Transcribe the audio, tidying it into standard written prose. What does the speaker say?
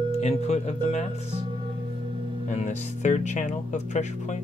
Input of the maths and this third channel of pressure points.